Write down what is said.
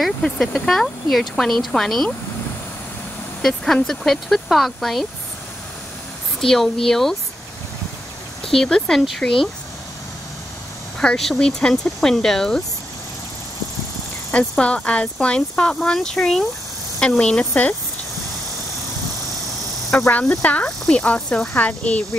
Pacifica, year 2020. This comes equipped with fog lights, steel wheels, keyless entry, partially tinted windows, as well as blind spot monitoring and lane assist. Around the back, we also have a rear